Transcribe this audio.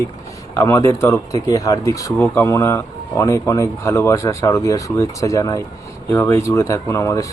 আমাদের তরফ থেকে হার্দিক শুভকামনা, অনেক অনেক ভালোবাসা, শারদীয়ার শুভেচ্ছা জানাই। এভাবেই জুড়ে থাকুন আমাদের।